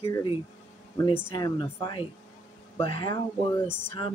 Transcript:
Security when it's time to fight. But how was Tommy?